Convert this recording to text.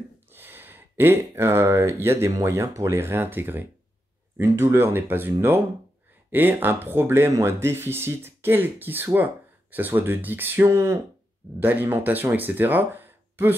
Et il y a des moyens pour les réintégrer. Une douleur n'est pas une norme, et un problème ou un déficit, quel qu'il soit, que ce soit de diction, d'alimentation, etc., peut